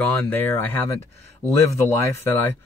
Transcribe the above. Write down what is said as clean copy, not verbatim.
Gone there. I haven't lived the life that I